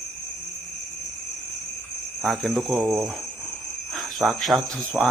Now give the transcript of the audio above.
నాకెందుకో సాక్షాత్తు.